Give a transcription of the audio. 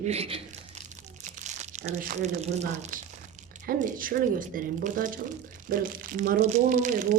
Yani şöyle burada aç. Hani şöyle göstereyim. Burada açalım. Böyle Maradona ve